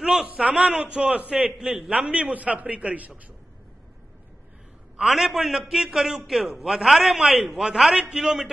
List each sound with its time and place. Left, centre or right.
0.0 s a sound: centre
0.3 s a man's voice: centre
4.9 s a man's voice: centre